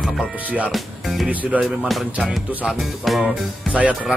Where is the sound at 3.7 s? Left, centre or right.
Right.